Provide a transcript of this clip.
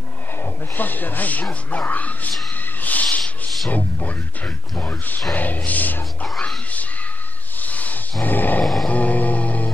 Man, fuck that, I ain't leaving y'all. Somebody take my soul.